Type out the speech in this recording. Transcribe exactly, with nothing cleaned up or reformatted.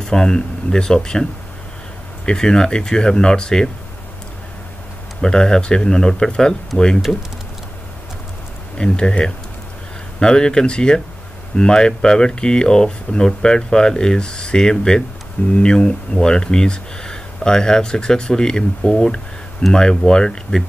From this option if you not if you have not saved, but I have saved in my notepad file. Going to enter here. Now as you can see here, my private key of notepad file is same with new wallet, means I have successfully imported my wallet with.